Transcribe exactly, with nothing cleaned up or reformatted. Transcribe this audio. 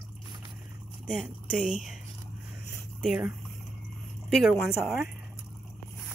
that they their bigger ones are.